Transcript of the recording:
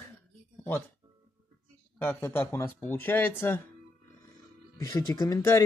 Вот. Как-то так у нас получается. Пишите комментарии.